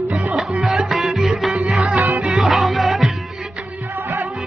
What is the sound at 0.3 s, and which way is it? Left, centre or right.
Music, centre.